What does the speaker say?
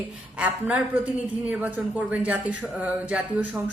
আপনার প্রতিনিধি নির্বাচন করবেন জাতীয় সংসদ।